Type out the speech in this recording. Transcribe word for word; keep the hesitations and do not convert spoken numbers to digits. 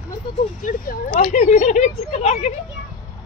मेरे तो धूप चढ़ जाए। अरे मेरे भी चक्कर आ गए।